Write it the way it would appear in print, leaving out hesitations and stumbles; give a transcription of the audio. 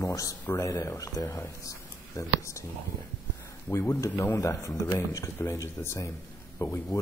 More spread out their heights than this team here. We wouldn't have known that from the range because the range is the same, but we would.